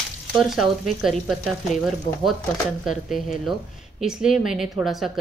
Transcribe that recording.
पर साउथ में करी पत्ता फ्लेवर बहुत पसंद करते हैं लोग, इसलिए मैंने थोड़ा सा।